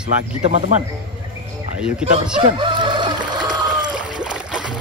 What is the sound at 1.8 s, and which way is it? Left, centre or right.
Speech, centre.